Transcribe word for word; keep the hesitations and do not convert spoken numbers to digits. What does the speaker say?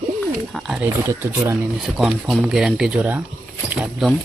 আর এই দুটো তো জোড়া নিয়ে নিছে, কনফার্ম গ্যারান্টি জোড়া একদম।